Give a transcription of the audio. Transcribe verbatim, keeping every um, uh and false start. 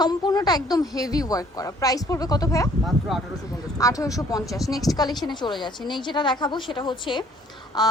সম্পূর্ণটা একদম heavy work করা। প্রাইস পড়বে কত ভাইয়া? মাত্র আঠারোশো পঞ্চাশ। আঠারোশো পঞ্চাশ। নেক্সট কালেকশনে চলে যাচ্ছে। নেক্সট যেটা দেখাবো সেটা হচ্ছে।